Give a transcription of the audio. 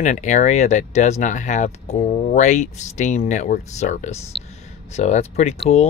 In an area that does not have great Steam network service. So that's pretty cool.